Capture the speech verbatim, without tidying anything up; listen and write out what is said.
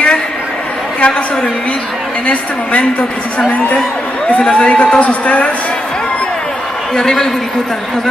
Que habla sobre vivir en este momento precisamente, que se las dedico a todos ustedes. Y arriba el Wirikuta. Nos vemos.